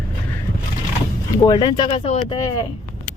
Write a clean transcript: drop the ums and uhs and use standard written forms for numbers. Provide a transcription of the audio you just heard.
गोल्डनचं कसं होतंय?